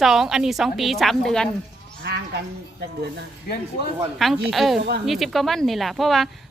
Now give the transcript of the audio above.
อันนี้2 ปี 3 เดือน ห่างกันจักเดือนนะ เดือนกว่า หัง 20 เออ กว่าวัน 20 กว่าวันนี่แหละเพราะว่า